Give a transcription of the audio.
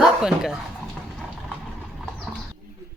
पण का?